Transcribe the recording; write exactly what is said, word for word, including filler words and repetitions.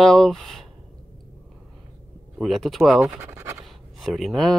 We got the twelve, thirty-nine.